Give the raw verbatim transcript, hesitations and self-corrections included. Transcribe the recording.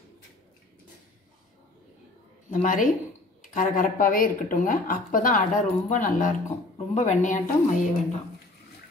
இந்த மாதிரி கரகரப்பாகவே இருக்கட்டுங்க. அப்போ தான் அடை ரொம்ப நல்லாயிருக்கும். ரொம்ப வெண்ணையாட்டம் மைய வேண்டாம்.